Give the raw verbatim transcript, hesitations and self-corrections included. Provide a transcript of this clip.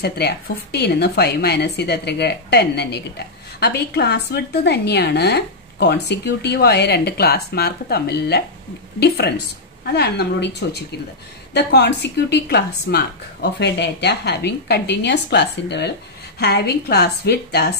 എത്രയാ? ഫിഫ്റ്റീൻ നിന്ന് five minus ചെയ്ത് എത്ര? ടെൻ തന്നെ കിട്ടുക. അപ്പൊ ഈ ക്ലാസ് വിഡ്ത്ത് തന്നെയാണ് കോൺസിക്യൂട്ടീവ് ആയ രണ്ട് ക്ലാസ് മാർക്ക് തമ്മിലുള്ള ഡിഫറൻസ്. അതാണ് നമ്മളോട് ഈ ചോദിച്ചിരിക്കുന്നത്. The consecutive class mark of a data having continuous class interval having class width as.